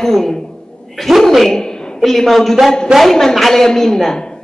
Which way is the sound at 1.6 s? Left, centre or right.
Centre.